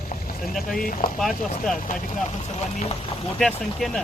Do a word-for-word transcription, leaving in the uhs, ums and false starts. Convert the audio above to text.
संध्याकाळी पाच वाजता त्या ठिकाणी आपण सर्वांनी मोठ्या संख्येनं.